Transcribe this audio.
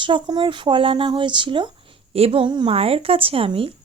রকমের ফল আনা হয়েছিল এবং মায়ের কাছে আমি।